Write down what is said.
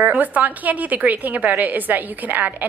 With Font Candy, the great thing about it is that you can add